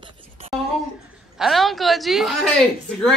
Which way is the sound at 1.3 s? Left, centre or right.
Centre.